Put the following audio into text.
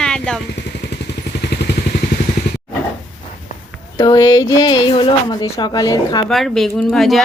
একদম। তো এই যে এই হলো আমাদের সকালের খাবার, বেগুন ভাজা।